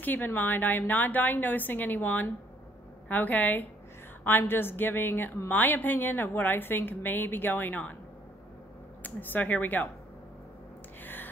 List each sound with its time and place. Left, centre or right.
0.0 s a woman's voice: left
9.0 s a woman's voice: left